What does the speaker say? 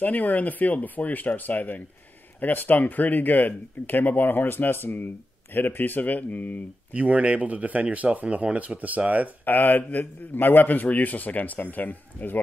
anywhere in the field before you start scything. I got stung pretty good. Came up on a hornet's nest and hit a piece of it, and... You weren't able to defend yourself from the hornets with the scythe? My weapons were useless against them, Tim, is what